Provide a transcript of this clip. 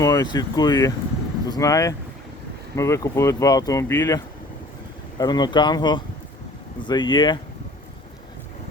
Мною слідкує, хто знає. Ми викупили два автомобіля. Renault Kangoo, ZE.